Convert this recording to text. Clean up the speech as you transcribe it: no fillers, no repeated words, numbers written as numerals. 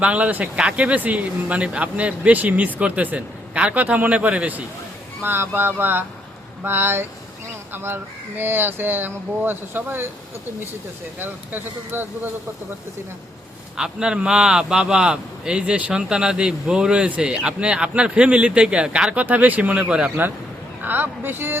বাংলাদেশে কাকে বেশি, মানে আপনি বেশি মিস করতেছেন, কার কথা মনে পড়ে বেশি? মা, বাবা, ভাই, আমার মেয়ে আছে, আমার বউ আছে, সবাই তো মিস হইতেছে, কারণ কারোর সাথে তো আর যোগাযোগ করতে পারতেছি না। আপনার মা বাবা, এই যে সন্তানাদি, বউ রয়েছে, আপনি আপনার ফ্যামিলি থেকে কার কথা বেশি মনে পড়ে আপনার? আর বেশি।